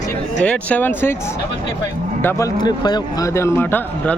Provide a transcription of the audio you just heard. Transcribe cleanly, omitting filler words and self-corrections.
876335 335 అది అనమాట.